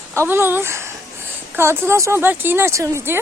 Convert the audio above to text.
Abone olun. Kahvaltıdan sonra belki yine açarım videoyu.